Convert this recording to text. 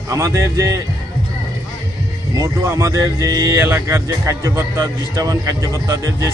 আমাদের যে মোটো, আমাদের যে এই এলাকার যে কার্যকর্তা, নিষ্ঠাবান কার্যকর্তাদের যে